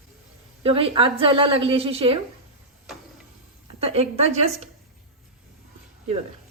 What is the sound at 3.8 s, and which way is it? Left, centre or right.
Speech, centre.